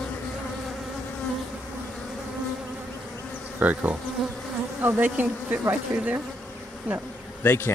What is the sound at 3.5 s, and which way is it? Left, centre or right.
Bee, right.